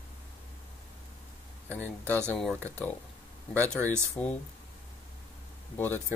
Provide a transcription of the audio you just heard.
And it doesn't work at all. Battery is full, bought it few